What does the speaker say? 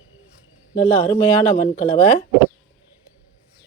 நல்ல அருமையான மண் கலவை.